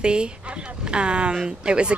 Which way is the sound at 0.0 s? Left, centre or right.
Right.